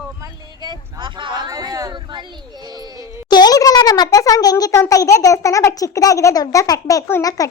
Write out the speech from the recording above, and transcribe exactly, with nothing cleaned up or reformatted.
ಮಲ್ಲಿಗೆ. ಕೇಳಿದ್ರಲ್ಲ ನಮ್ಮ ಅತ್ತೆ ಸಾಂಗ್ ಹೆಂಗಿತ್ತು ಅಂತ. ಇದೇ ದೇವಸ್ಥಾನ, ಬಟ್ ಚಿಕ್ಕದಾಗಿದೆ, ದೊಡ್ಡ ಕಟ್ಬೇಕು, ಇನ್ನ.